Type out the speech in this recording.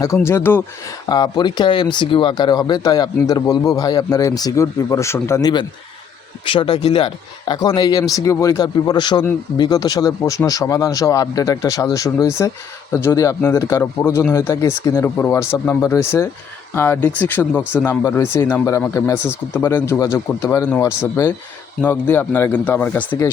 এখন যেহেতু পরীক্ষায় এমসিকিউ আকারে হবে, তাই আপনাদের বলবো ভাই, আপনারা এমসিকিউর প্রিপারেশনটা নেবেন। বিষয়টা ক্লিয়ার? এখন এই এমসিকিউ পরীক্ষার প্রিপারেশন, বিগত সালের প্রশ্ন সমাধান সহ আপডেট একটা সাজেশন রয়েছে। যদি আপনাদের কারো প্রয়োজন হয়ে থাকে, স্ক্রিনের উপর হোয়াটসঅ্যাপ নাম্বার রয়েছে আর ডিসক্রিপশন বক্সে নাম্বার রয়েছে, এই নাম্বারে আমাকে মেসেজ করতে পারেন, যোগাযোগ করতে পারেন। হোয়াটসঅ্যাপে নক দিয়ে আপনারা কিন্তু আমার কাছ থেকে।